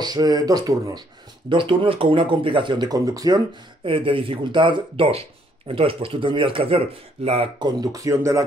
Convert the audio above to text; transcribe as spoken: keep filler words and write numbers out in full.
eh, dos turnos. Dos turnos con una complicación de conducción eh, de dificultad dos. Entonces, pues tú tendrías que hacer la conducción de la